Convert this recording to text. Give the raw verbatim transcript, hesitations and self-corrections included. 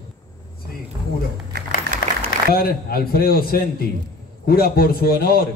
Sí, juro. Alfredo Senti, jura por su honor.